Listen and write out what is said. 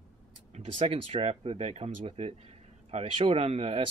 The second strap that comes with it, they show it on the